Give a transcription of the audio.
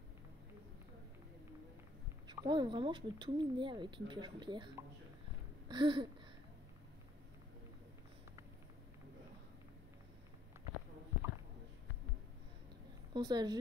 Je crois vraiment que je peux tout miner avec une pioche en pierre. Bon, ça.